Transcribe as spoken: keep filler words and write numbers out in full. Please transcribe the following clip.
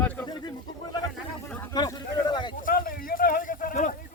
Total এরিয়াটা হয়ে গেছে।